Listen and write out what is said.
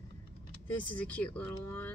This is a cute little one.